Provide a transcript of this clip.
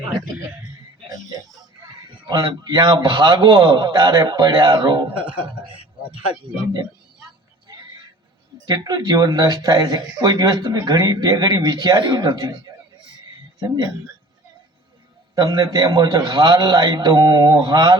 પણ ત્યાં ભાગો તારે પડ્યા રો. સમજ્યા? કેટલું જીવન નષ્ટ થાય છે, કોઈ દિવસ તમે ઘડી બે ઘડી વિચાર્યું નથી, સમજ્યા? તમને તેમ હોય છે હાલ લાવી દઉં, હાલ.